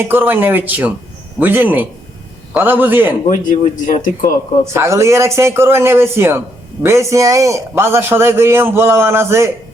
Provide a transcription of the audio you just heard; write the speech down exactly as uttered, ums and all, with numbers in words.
কোরবানি না বেচছিম, বুঝছেন নি কথা বুঝিয়েন? বুঝছি বুঝছি, হ্যাঁ, তুই ক ক। ছাগল গিয়ে রাখছি আমি কোরবানি না বেশি, বেশি আই বাজার সদাই করি, পোলাবান আছে।